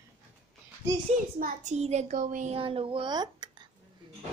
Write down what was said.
This is my Tita going on to work.